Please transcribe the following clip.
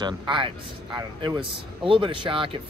I don't. It was a little bit of shock at